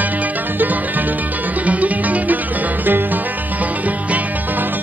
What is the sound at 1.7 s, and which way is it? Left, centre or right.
Music, right.